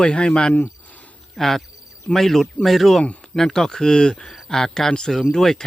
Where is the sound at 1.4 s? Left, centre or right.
Centre.